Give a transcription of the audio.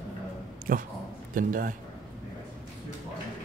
Oh, didn't die.